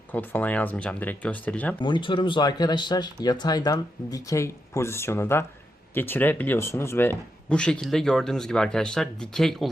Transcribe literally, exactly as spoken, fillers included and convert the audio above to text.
Kod falan yazmayacağım, direkt göstereceğim. Monitörümüzü arkadaşlar, yataydan dikey pozisyona da geçirebiliyorsunuz ve bu şekilde gördüğünüz gibi arkadaşlar, dikey.